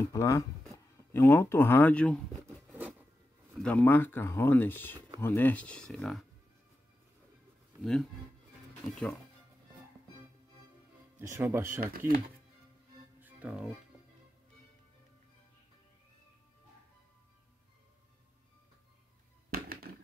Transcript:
Exemplar. É um autorrádio da marca Honest, sei lá, né? Aqui, ó. Deixa eu abaixar aqui. Tá alto.